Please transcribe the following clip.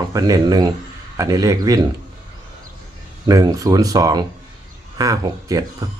เพิ่นเน้น1อันนี้เลขวิน102 567